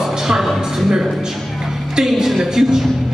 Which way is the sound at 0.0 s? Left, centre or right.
Centre.